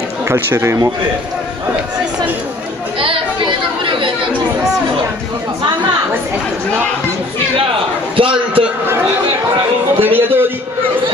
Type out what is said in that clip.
Calceremo. Punt dei Minatori.